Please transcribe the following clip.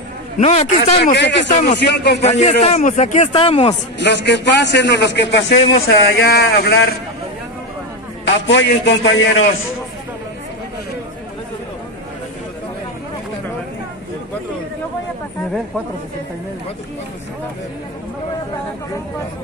No, aquí estamos, aquí estamos. Aquí estamos, aquí estamos. Los que pasen o los que pasemos allá a hablar, apoyen, compañeros. Nivel 469.